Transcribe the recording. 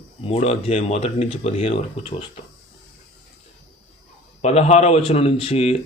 3వ అధ్యాయం 1 నుంచి 15 వరకు చూస్తాం. 16వ వచనం నుంచి.